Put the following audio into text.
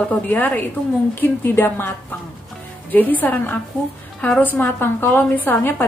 Atau diare itu mungkin tidak matang. Jadi saran aku harus matang. Kalau misalnya.